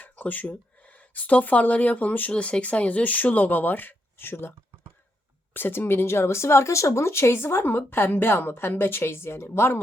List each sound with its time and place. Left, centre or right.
0.0 s speech: left
5.5 s speech: left